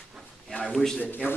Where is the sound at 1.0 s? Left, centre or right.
Left.